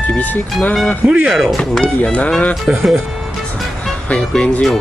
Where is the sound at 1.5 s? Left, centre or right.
Centre.